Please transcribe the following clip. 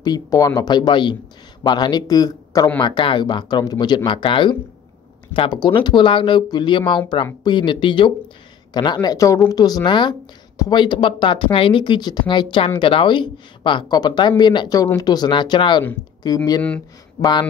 2023។ បាទហើយនេះគឺក្រុមម៉ាកាវ បាទក្រុមជម្រើសជាតិម៉ាកាវ។ ការប្រកួតនឹងធ្វើឡើងនៅវេលាម៉ោង7នាទីយប់ គណៈអ្នកចូលរួមទស្សនា ថ្វីត្បិតតាថ្ងៃនេះគឺជាថ្ងៃច័ន្ទក៏ដោយ បាទក៏ប៉ុន្តែមានអ្នកចូលរួមទស្សនាច្រើន គឺមានបាន